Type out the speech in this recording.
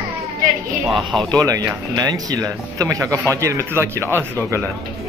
这里。哇，好多人呀，人挤人，这么小个房间里面至少挤了20多个人。